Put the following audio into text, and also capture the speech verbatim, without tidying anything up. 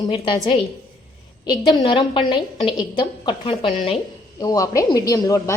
ઉમેરતા જઈ, એકદમ નરમ પણ નહીં અને એકદમ કઠણ પણ નહીં, એવો આપણે મીડિયમ લોટ.